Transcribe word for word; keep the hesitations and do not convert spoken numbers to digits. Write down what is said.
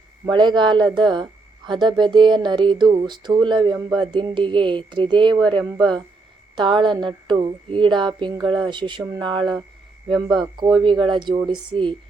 ಮಳೆಗಾಲದ ಹದಬೆದೆಯನರಿದು ಸ್ಥೂಲವೆಂಬ ದಿಂಡಿಗೆ ತ್ರಿದೇವರೆಂಬ ತಾಳ ನಟ್ಟು, ಇಡಾ ಪಿಂಗಳ ಸುಷುಮ್ನಾಳವೆಂಬ ಕೋವಿಗಳ ಜೋಡಿಸಿ.